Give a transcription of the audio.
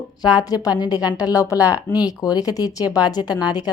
రాత్రి 12 గంటల లోపల నీ కోరిక తీర్చే బాధ్యత నాది.